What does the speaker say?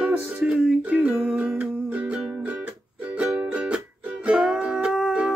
Close to you.